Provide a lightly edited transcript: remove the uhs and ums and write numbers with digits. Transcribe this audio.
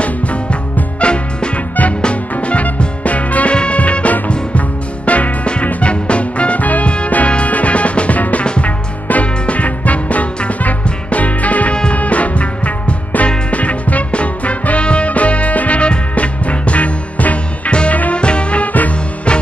(no speech)